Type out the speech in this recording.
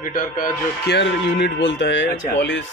Guitar का जो care unit बोलता है, पॉलिश।